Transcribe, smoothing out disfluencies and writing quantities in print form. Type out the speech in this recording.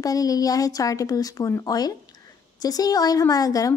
पहले ले लिया है 4 table spoon oil. जैसे ही ऑयल हमारा गर्म।